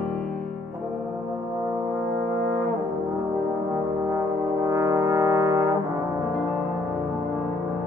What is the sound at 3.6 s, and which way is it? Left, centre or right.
Brass instrument, right.